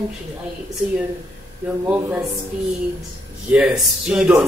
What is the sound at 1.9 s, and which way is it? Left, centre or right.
Speech, centre.